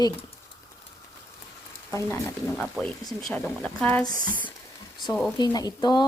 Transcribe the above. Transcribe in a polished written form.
Pahinaan natin yung apoy kasi masyadong malakas. So, okay na ito.